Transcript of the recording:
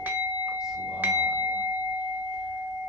Слава.